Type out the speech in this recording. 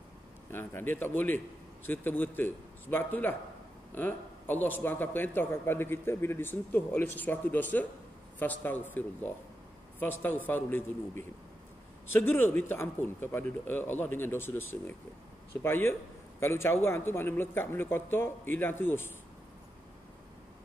Ha, kan dia tak boleh serta-merta. Sebab itulah Allah Subhanahu Wa Taala perintahkan kepada kita bila disentuh oleh sesuatu dosa, fastaghfirullah, fastaghfaru li dzunubihim. Segera minta ampun kepada Allah dengan dosa-dosa mereka. Supaya kalau cawan tu makna melekat benda kotor, hilang terus.